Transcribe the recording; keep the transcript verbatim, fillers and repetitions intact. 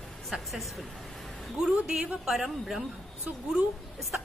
Successfully. Guru Deva Param Brahma. So Guru is the